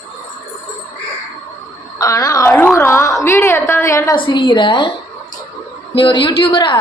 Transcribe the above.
ஆனால் அழுகுறான். வீடு எத்தாவது ஏன்டா சிரிக்கிற? நீ ஒரு யூடியூபரா?